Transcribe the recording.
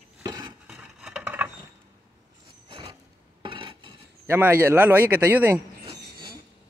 Llama a Lalo ahí que te ayude.